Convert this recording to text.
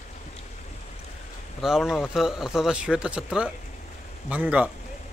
ರಾವಣ ರಥದ ಶ್ವೇತಛತ್ರ ಭಂಗ.